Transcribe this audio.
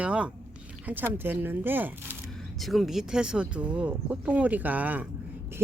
한참 됐는데 지금 밑에서도 꽃봉오리가.